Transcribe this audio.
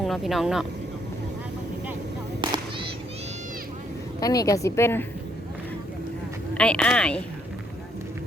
เนาะพี่น้องเนาะ ทางนี้ก็สิเป็น อ้ายๆ